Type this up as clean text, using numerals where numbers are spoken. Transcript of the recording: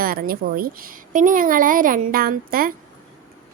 പറഞ്ഞ് പോയി. പിന്നെ ഞങ്ങൾ രണ്ടാമത്തെ.